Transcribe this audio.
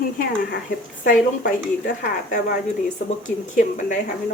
แห้งๆอะค่ะเฮ็ดใส่ลงไปอีกเด้อค่ะ แต่ว่าอยู่นี่สบ่กินเค็มปานใดค่ะพี่น้อง